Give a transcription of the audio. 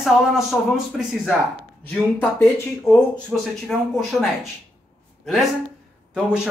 Nessa aula nós só vamos precisar de um tapete ou, se você tiver, um colchonete, beleza? Então eu vou chamar.